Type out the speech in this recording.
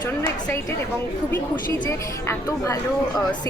প্রচণ্ড এক্সাইটেড এবং খুবই খুশি যে এত ভালো।